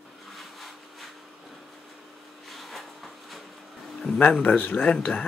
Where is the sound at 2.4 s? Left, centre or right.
Centre.